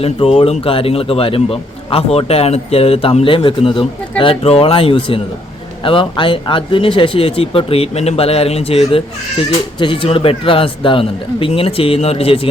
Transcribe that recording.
ട്രോളും കാര്യങ്ങളൊക്കെ വരുമ്പം ആ ഫോട്ടോയാണ് ചിലർ തംബ്നെയിൽ വെക്കുന്നതും അതായത് ട്രോളാൻ യൂസ് ചെയ്യുന്നതും. അപ്പം അതിന് ശേഷം ചേച്ചി ഇപ്പോൾ ട്രീറ്റ്മെൻറ്റും പല കാര്യങ്ങളും ചെയ്ത് ചേച്ചി ഇച്ചിരി കൂടെ ബെറ്റർ ആകാൻ ഇതാകുന്നുണ്ട്. അപ്പം ഇങ്ങനെ ചെയ്യുന്നവരുടെ ചേച്ചിക്ക്.